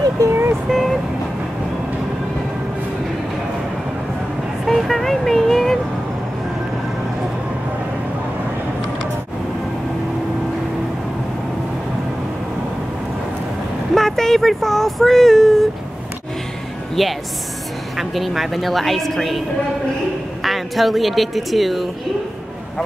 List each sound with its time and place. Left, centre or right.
0.2 s vehicle: right
0.7 s vehicle: centre
4.6 s vehicle: centre
13.9 s a sound: centre
17.0 s a woman's voice: centre
20.4 s speech: centre